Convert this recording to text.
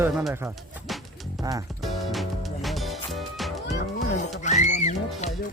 อ นั่นแหละค่ะ โอ้ย กำลังว่าหนูปล่อยเร็ว